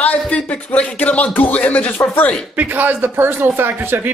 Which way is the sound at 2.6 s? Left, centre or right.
Right.